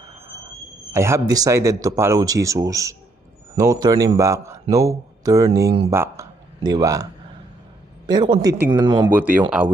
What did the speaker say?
I have decided to follow Jesus. No turning back, no turning back. Di ba? Pero kung titingnan mo mabuti yung awit